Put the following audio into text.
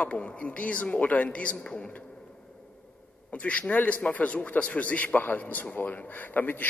In diesem oder in diesem Punkt. Und wie schnell ist man versucht, das für sich behalten zu wollen, damit die